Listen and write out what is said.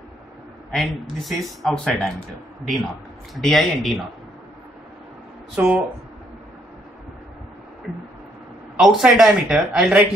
and this is outside diameter D naught, Di and D naught. So outside diameter, I'll write.